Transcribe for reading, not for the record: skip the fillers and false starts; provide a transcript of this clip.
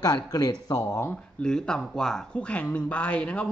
การ์ดเกรด 2 หรือต่ำกว่าคู่แข่ง 1 ใบนะครับ